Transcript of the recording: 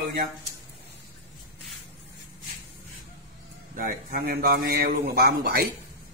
Nha. Đây, thân em đo ngay eo luôn là 37.